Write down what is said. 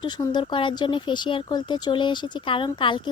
একটু সুন্দর করার জন্য ফেসিয়াল করতে চলে এসেছি, কারণ কালকে।